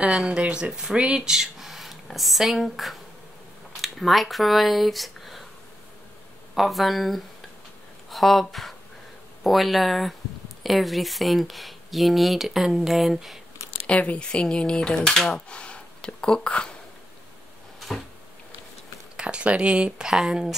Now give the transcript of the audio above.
And there's a fridge, a sink, microwaves, oven, hob, boiler, everything you need, and then everything you need as well to cook. Cutlery, pans.